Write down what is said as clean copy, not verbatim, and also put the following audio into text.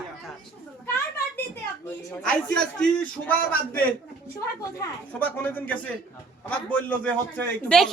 কার বার্থডেতে আপনি এসেছেন? আইসি আজকি শোভার বাদ দে। শোভা কোথায়? শোভা কোনদিন গেছে, আমাকে বললো যে হচ্ছে একটু। দেখি।